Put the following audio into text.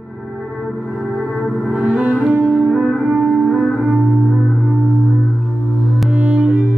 (no speech)